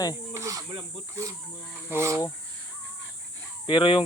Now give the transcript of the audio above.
Eh. Yung malambot yun. Oo. Pero yung